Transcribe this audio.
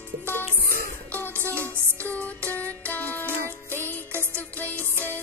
Bus, auto, scooter, car, take us to places.